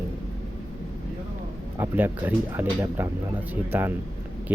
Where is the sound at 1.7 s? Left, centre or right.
Centre.